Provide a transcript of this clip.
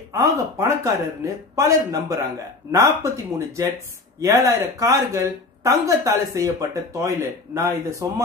ஆக பணக்காரர்னு பலர் நம்புறாங்க. 43 ஜெட்ஸ், 7000 கார்கள், தங்கத்தால செய்யப்பட்ட டாய்லெட். நான் இதை சும்மா.